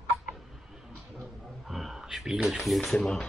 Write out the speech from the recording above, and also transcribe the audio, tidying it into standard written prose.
Spiegel, Spielzimmer.